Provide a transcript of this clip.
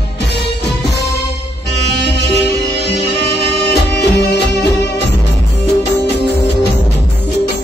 (no speech)